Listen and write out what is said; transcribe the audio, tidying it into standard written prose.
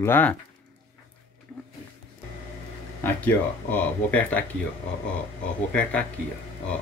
Lá. Aqui, ó, ó, vou apertar aqui, ó, ó, ó, ó, vou apertar aqui, ó, ó.